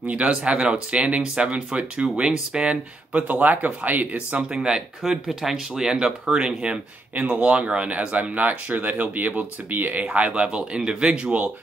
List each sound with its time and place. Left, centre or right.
0.0 s speech: right
4.4 s speech: centre
7.2 s speech: right
10.0 s speech: right